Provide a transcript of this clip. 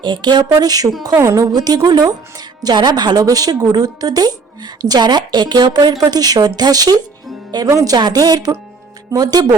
একে অপরের সূক্ষ্ম অনুভূতিগুলো যারা ভালোবেসে গুরুত্ব দেয়, যারা একে অপরের প্রতি শ্রদ্ধাশীল এবং যাদের মধ্যে।